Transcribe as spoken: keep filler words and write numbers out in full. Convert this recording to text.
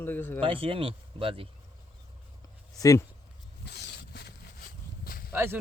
পাইছি আমি বাজি। সিন। পাইছি।